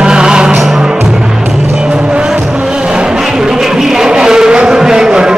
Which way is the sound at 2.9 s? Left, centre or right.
Centre.